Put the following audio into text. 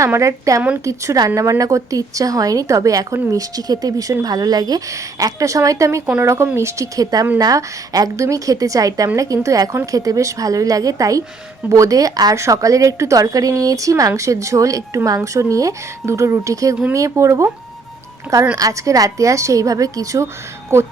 আমার আর তেমন কিচ্ছু রান্নাবান্না করতে ইচ্ছা হয়নি, তবে এখন মিষ্টি খেতে ভীষণ ভালো লাগে। একটা সময় তো আমি কোনো রকম মিষ্টি খেতাম না, একদমই খেতে চাইতাম না, কিন্তু এখন খেতে বেশ ভালোই লাগে। তাই বোঁদে আর সকালের একটু তরকারি নিয়েছি, মাংসের ঝোল, একটু মাংস নিয়ে দুটো রুটি খেয়ে ঘুমিয়ে পড়বো, কারণ আজকে রাতে আর সেইভাবে কিছু করতে।